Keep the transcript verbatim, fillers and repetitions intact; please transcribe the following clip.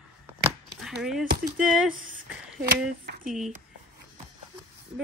Here is the disc. Here's the